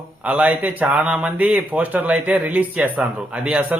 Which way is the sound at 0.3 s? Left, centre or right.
Right.